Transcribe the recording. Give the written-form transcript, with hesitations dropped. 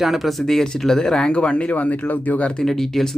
ആണ് പ്രസിദ്ധീകരിച്ചിട്ടുള്ളത്. റാങ്ക് 1-ൽ വന്നിട്ടുള്ള ഉദ്യോഗാർത്ഥിന്റെ ഡീറ്റെയിൽസ്.